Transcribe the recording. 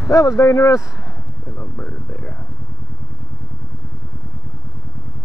That was dangerous. There's a bird there.